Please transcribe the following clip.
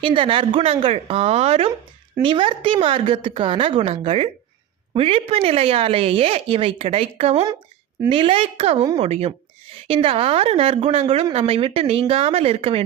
இந்த நற்குணங்கள் ஆறும் நிவர்த்தி மார்க்கத்துக்கான குணங்கள். விழிப்பு நிலையாலேயே இவை கிடைக்கவும் நிலைக்கவும் முடியும். இந்த 6 நற்குணங்களும் நம்மை விட்டு நீங்காமல் இருக்க வேண்டும்.